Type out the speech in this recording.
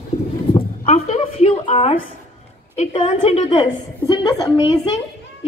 After a few hours, it turns into this. Isn't this amazing?